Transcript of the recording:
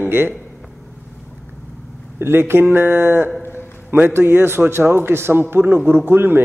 लेकिन मैं तो ये सोच रहा हूँ कि संपूर्ण गुरुकुल में।